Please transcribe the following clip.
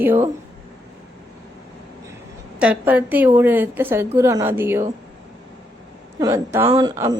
தற்பரத்தை ஊடறுத்த சத்குரு அனாதியோ. தான்.